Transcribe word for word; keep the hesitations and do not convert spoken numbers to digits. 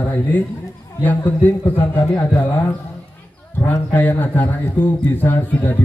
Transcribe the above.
Ini yang penting pesan kami adalah rangkaian acara itu bisa sudah di.